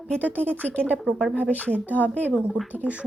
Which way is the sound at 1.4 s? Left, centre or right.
Left.